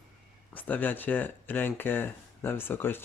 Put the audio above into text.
Ustawiacie rękę na wysokości.